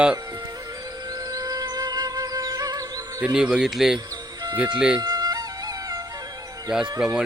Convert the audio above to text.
त्यांनी बघितले, घेतले. त्याचप्रमाणे.